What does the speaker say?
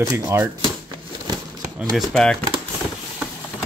Looking art on this pack.